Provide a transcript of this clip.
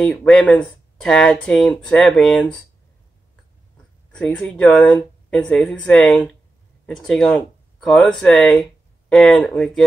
Women's Tag Team Champions, Cece Jordan and Stacey Singh, is taking on Carla Say and Ricky.